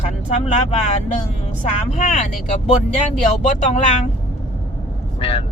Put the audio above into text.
คันสำหรับว่า135นี่ก็บนอย่างเดียวบ่ต้องล่าง แม่น